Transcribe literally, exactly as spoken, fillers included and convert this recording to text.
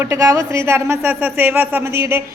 കോട്ടുകാവ് ശ്രീ ധർമ്മശാസ്താ സേവാ സമിതിയുടെ.